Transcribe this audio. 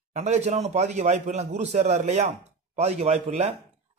கண்டகச்செல்லாம் ஒன்றும் பாதிக்க வாய்ப்பு இல்லை. குரு சேர்றார் இல்லையா, பாதிக்க வாய்ப்பு இல்லை.